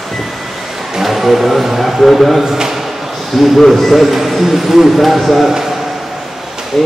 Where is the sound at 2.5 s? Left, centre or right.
Centre.